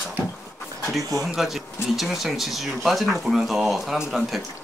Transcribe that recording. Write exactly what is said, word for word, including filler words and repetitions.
그리고 한 가지, 이재명 시장님 지지율 빠지는 거 보면서 사람들한테.